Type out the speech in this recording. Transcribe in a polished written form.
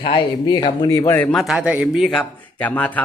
ถ่าย MV ครับ มื้อนี้บ่ได้มาถ่ายแต่ MV ครับ จะมาทำ